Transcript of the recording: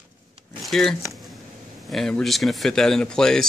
Right here. And we're just going to fit that into place.